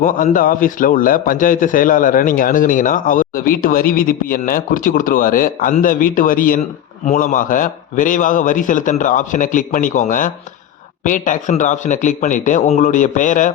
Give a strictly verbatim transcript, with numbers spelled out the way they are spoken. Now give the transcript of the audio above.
அந்த ஆஃபீஸில் உள்ள பஞ்சாயத்து செயலாளரை நீங்கள் அணுகுனீங்கன்னா அவர் வீட்டு வரி விதிப்பு எண்ணை குறித்து கொடுத்துருவாரு. அந்த வீட்டு வரி எண் மூலமாக விரைவாக வரி செலுத்துன்ற ஆப்ஷனை கிளிக் பண்ணிக்கோங்க. பே டேக்ஸ்ன்ற ஆப்ஷனை கிளிக் பண்ணிவிட்டு உங்களுடைய பெயரை.